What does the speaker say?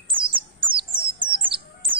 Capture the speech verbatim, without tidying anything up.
(no speech)